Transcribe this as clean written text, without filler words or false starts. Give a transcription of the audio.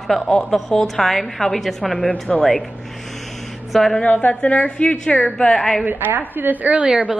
About the whole time how we just want to move to the lake. So I don't know if that's in our future, but I asked you this earlier, but.